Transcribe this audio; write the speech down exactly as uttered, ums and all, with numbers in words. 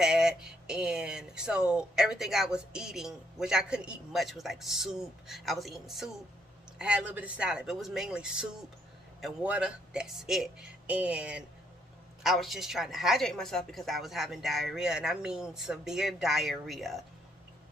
Bad. And so everything I was eating, which I couldn't eat much, was like soup. I was eating soup. I had a little bit of salad, but it was mainly soup and water. That's it. And I was just trying to hydrate myself because I was having diarrhea, and I mean severe diarrhea.